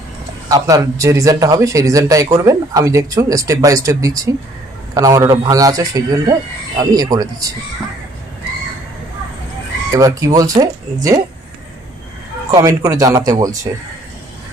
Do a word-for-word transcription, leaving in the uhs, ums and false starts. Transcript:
আপনার যে রিজনটা হবে সেই রিজনটা এ করবেন। আমি দেখছি step by step দিচ্ছি, কারণ আমার ওটা ভাঙা আছে, সেই জন্য আমি এ করে দিচ্ছি। এবার কি বলছে যে কমেন্ট করে জানাতে বলছে।